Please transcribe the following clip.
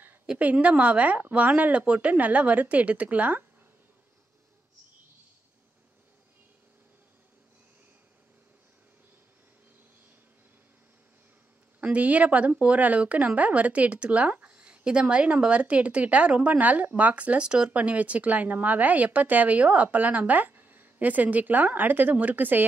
இப்போ இந்த மாவை வாணலில் போட்டு நல்லா வறுத்து எடுத்துக்கலாம். அந்த ஈரப்பதம் போகிற அளவுக்கு நம்ம வறுத்து எடுத்துக்கலாம். இதை மாதிரி நம்ம வறுத்து எடுத்துக்கிட்டால் ரொம்ப நாள் பாக்ஸில் ஸ்டோர் பண்ணி வச்சுக்கலாம். இந்த மாவை எப்போ தேவையோ அப்போல்லாம் நம்ம இதை செஞ்சுக்கலாம். அடுத்தது முறுக்கு செய்ய.